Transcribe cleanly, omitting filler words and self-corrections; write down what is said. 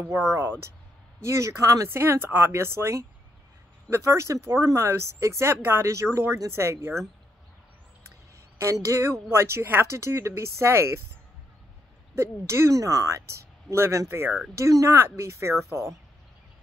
World. Use your common sense, obviously. But first and foremost, accept God as your Lord and Savior. And do what you have to do to be safe. But do not live in fear. Do not be fearful.